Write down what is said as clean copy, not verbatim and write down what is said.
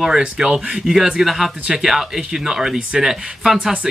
Glorious goal. You guys are going to have to check it out if you've not already seen it. Fantastic.